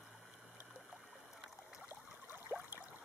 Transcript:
(no speech)